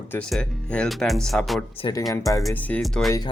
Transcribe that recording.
করতেছে help and support, setting and privacy. তো এইখান।